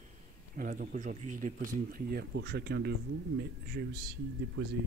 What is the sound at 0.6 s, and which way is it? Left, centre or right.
Speech, right.